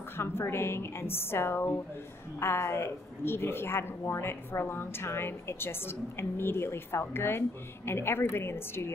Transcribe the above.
Comforting and so, even if you hadn't worn it for a long time, it just immediately felt good. And everybody in the studio